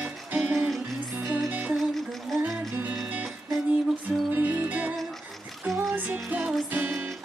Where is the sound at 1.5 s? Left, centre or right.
Right.